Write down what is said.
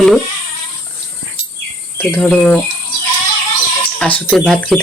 তো ধরো আসুতের ভাত খেতে।